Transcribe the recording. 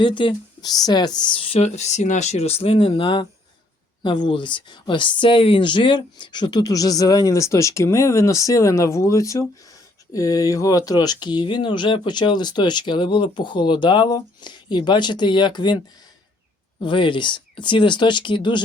Все, всі наші рослини на вулиці. Ось цей інжир, що тут уже зелені листочки, ми виносили на вулицю його трошки, і він вже почав листочки, але було похолодало. І бачите, як він виліз. Ці листочки дуже.